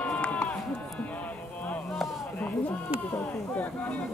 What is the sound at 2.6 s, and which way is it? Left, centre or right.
Speech, left.